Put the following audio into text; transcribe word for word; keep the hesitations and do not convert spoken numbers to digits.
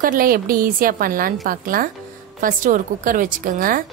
குக்கரில் எப்படி ஈஸியாக பண்ணலான்னு பார்க்கலாம். ஃபஸ்ட்டு ஒரு குக்கர் வச்சுக்கோங்க.